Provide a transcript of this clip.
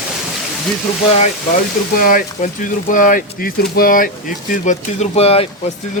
20 रुपये, 22 रुपये, 25 रुपये, 30 रुपये, 31, 32 रुपये, 35.